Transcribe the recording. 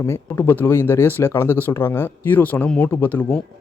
மோட்டு பட்லுவை இந்த ரேஸில் கலந்துக்க சொல்கிறாங்க. ஹீரோஸான மோட்டு பட்லுவும்.